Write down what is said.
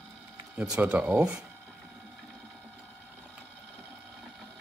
Jetzt hört er auf.